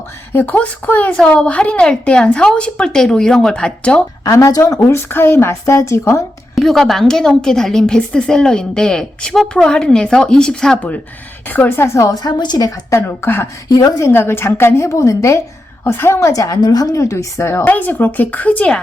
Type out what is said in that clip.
코스코에서 할인할 때 한 4, 50불대로 이런 걸 봤죠? 아마존 올스카이 마사지건 리뷰가 10,000개 넘게 달린 베스트셀러인데 15% 할인해서 24불. 그걸 사서 사무실에 갖다 놓을까 이런 생각을 잠깐 해보는데 사용하지 않을 확률도 있어요. 사이즈 그렇게 크지